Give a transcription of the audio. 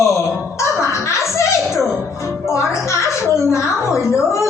আমা আছে তো, ওর আসল নাম হইল।